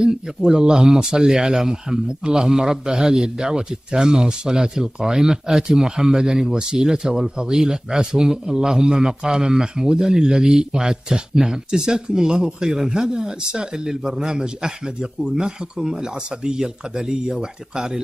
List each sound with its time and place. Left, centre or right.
0.0 s speech: centre